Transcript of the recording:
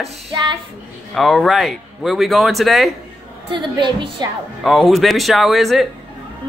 Josh. All right. Where we going today? To the baby shower. Oh, whose baby shower is it?